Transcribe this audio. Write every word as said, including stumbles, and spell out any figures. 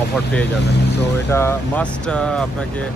Offer পেয়ে যাবেন। So এটা মাস্ট আপনাকে।